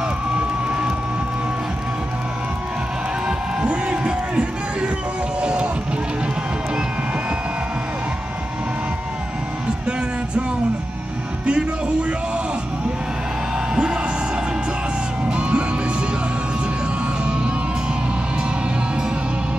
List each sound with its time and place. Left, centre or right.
0.4 s crowd: centre
3.3 s crowd: right
5.4 s music: centre
11.4 s music: centre
15.2 s music: right